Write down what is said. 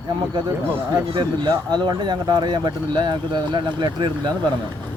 നമുക്കത് തരുന്നില്ല, അതുകൊണ്ട് ഞങ്ങൾ ടാർ ചെയ്യാൻ പറ്റുന്നില്ല, ഞങ്ങൾക്ക് തരുന്നില്ല, ഞങ്ങൾക്ക് ലെറ്റർ തരുന്നില്ല എന്ന് പറഞ്ഞു.